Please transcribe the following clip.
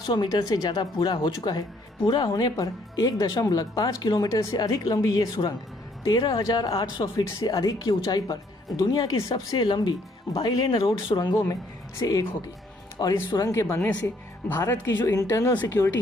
Metre से ज़्यादा पूरा हो चुका है। पूरा होने पर 1.5 किलोमीटर से अधिक लंबी ये सुरंग 13,800 फीट से अधिक की ऊंचाई पर दुनिया की सबसे लंबी बाईलेन रोड सुरंगों में से एक होगी। और इस सुरंग के बनने से भारत की जो इंटरनल सिक्योरिटी।